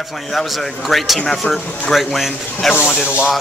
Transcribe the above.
Definitely, that was a great team effort, great win. Everyone did a lot.